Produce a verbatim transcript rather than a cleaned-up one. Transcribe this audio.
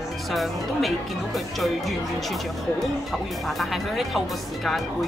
上都未見到佢最完完全全好口語化，但係佢喺透過時間會。